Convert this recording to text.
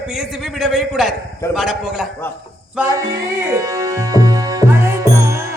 பேசவே விடவே கூடாது. வாடா போகலாம். சுவாமி.